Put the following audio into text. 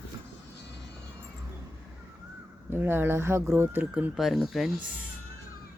எவ்வளோ அழகாக க்ரோத் இருக்குன்னு பாருங்கள் ஃப்ரெண்ட்ஸ்.